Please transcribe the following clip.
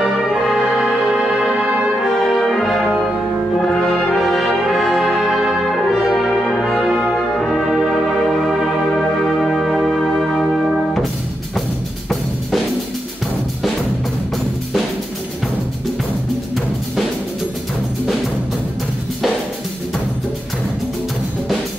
(no speech)